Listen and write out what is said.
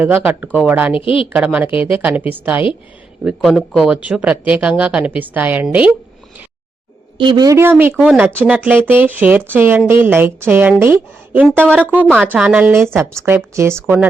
కట్టుకోవడానికి ఇక్కడ మనకైతే కనిపిస్తాయి. ఇవి కొనుక్కోవచ్చు, ప్రత్యేకంగా కనిపిస్తాయండి. ఈ వీడియో మీకు నచ్చినట్లయితే షేర్ చేయండి, లైక్ చేయండి. ఇంతవరకు మా ఛానల్ని సబ్స్క్రైబ్ చేసుకున్న.